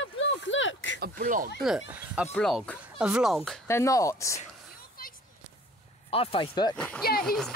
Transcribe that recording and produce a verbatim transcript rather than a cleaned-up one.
A blog, look. A blog. Look. A blog. A vlog. They're not. I Facebook. Yeah, he's.